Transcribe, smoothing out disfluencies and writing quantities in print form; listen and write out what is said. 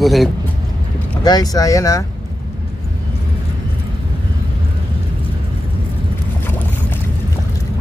Guys, ayan ah.